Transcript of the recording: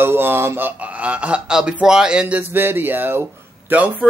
Before I end this video, don't forget.